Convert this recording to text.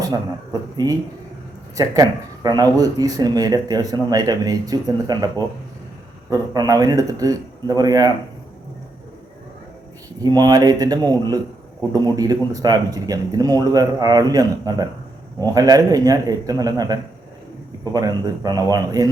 നടനാണ്. ഈ ചെക്കൻ പ്രണവ് ഈ സിനിമയിൽ അത്യാവശ്യം നന്നായിട്ട് അഭിനയിച്ചു എന്ന് കണ്ടപ്പോൾ പ്രണവിനെടുത്തിട്ട് എന്താ പറയുക, ഹിമാലയത്തിന്റെ മുകളിൽ കൊടുമുടിയിൽ കൊണ്ട് സ്ഥാപിച്ചിരിക്കുകയാണ്. ഇതിന് മുകളിൽ വേറെ ആളില്ലാന്ന് നടൻ. മോഹൻലാൽ കഴിഞ്ഞാൽ ഏറ്റവും നല്ല നടൻ ഇപ്പോൾ പറയുന്നത് പ്രണവാണ്.